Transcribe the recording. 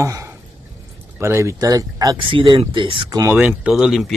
Para evitar accidentes. Como ven, todo limpio.